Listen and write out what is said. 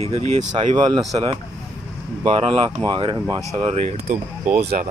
ठीक है जी, ये साहिवाल नस्ल है, 12 लाख मांग रहे हैं माशाल्लाह। रेट तो बहुत ज़्यादा।